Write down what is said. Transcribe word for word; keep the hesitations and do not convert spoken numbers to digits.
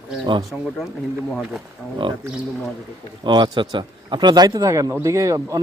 সংগঠন হিন্দু মহাজোট, বাংলাদেশ জাতীয় হিন্দু মহাজোটের পক্ষ। ও আচ্ছা আচ্ছা, আপনারা যাইতে থাকেন ওদিকে।